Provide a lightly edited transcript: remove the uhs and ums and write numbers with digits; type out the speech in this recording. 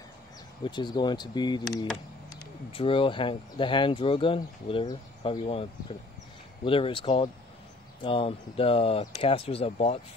Which is going to be the hand drill gun, whatever, however you want to put it, whatever it's called. The casters I bought.